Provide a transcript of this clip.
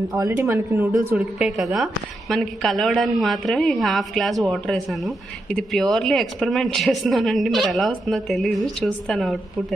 Already మనకి noodles ఉడికిపోయాయి కదా, మనకి కలవడానికి మాత్రమే half glass water వేసాను. ఇది ప్యూర్లీ ఎక్స్పెరిమెంట్ చేస్తున్నానండి, మరి ఎలా వస్తుందో తెలియదు, చూస్తాను అవుట్పుట్.